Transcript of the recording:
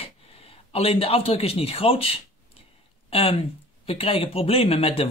Alleen de afdruk is niet groot. We krijgen problemen met de